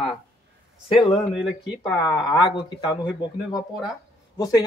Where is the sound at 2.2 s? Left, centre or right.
Centre.